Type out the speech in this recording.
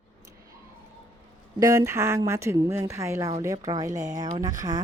เดินทางมาถึงเมืองไทยเราเรียบร้อยแล้วนะคะ